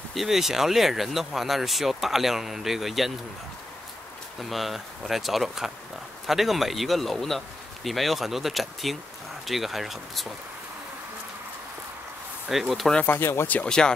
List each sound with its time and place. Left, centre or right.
0.1 s speech: centre
4.4 s speech: centre
12.4 s speech: centre
13.0 s speech: left
13.7 s speech: centre